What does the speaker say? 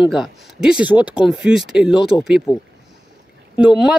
This is what confused a lot of people. No matter.